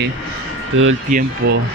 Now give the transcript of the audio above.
Todo el tiempo.